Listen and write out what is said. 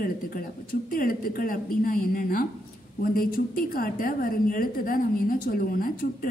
எழுத்துக்கள். அப்போ சுட்டு எழுத்துக்கள் அப்படின்னா என்னன்னா, ஒன்றை சுட்டி காட்ட வரும் எழுத்து தான் நம்ம என்ன சொல்லுவோம்னா சுட்டு.